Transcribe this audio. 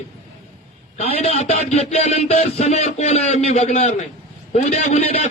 कायदा हातात घेतल्यानंतर समोर कोण आहे मी बघणार नाही. उद्या गुन्हे.